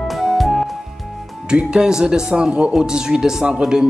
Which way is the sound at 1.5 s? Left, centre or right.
Centre.